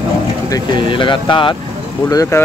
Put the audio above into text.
देखिए ये लगातार बुलडोजर।